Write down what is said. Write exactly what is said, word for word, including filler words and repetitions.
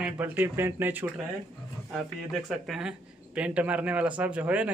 बाल्टी में पेंट नहीं छूट रहा है, आप ये देख सकते हैं। पेंट मारने वाला सब जो है ना।